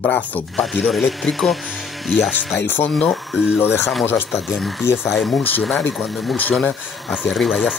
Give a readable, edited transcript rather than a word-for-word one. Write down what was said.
Brazo batidor eléctrico y hasta el fondo lo dejamos hasta que empieza a emulsionar, y cuando emulsiona hacia arriba y hacia